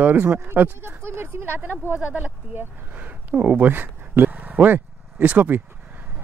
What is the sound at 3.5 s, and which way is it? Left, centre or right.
Speech, right.